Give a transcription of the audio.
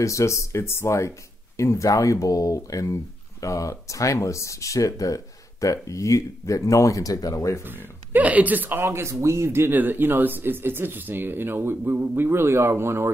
It's like invaluable and timeless shit that no one can take that away from you. Yeah, it just all gets weaved into the, you know, it's interesting. You know, we really are one